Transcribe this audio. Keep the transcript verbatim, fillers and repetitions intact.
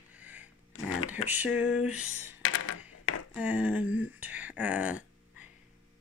And her shoes, and uh,